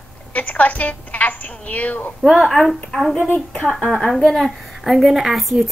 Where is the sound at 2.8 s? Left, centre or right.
Centre.